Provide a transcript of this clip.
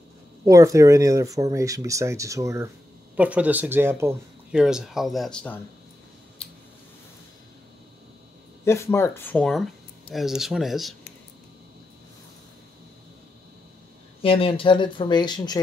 or if there are any other formation besides this order. But for this example, here is how that's done. If marked form, as this one is, and the intended formation